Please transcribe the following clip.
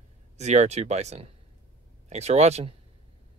ZR2 Bison. Thanks for watching.